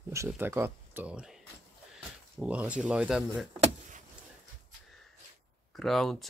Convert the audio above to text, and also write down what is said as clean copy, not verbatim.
Jos tätä kattoo, niin mullahan sillä oli tämmönen Ground.